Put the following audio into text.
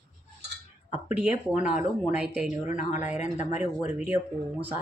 அப்படியே போனாலும் 3500, 4000 இந்த மாதிரி ஒவ்வொரு வீடியோ போகும்.